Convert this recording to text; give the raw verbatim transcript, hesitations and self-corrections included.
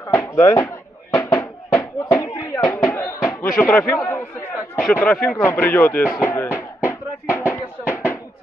Да? Вот неприятно. Ну еще Трофим? Радовался, кстати. Еще Трофим к нам придет, если, блядь. Трофим, я сейчас.